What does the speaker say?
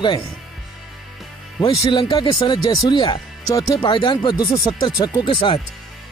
गए हैं। वहीं श्रीलंका के सनत जयसूर्या चौथे पायदान पर 270 छक्कों के साथ।